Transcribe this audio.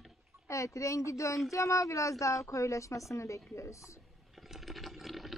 Evet, rengi döndü ama biraz daha koyulaşmasını bekliyoruz.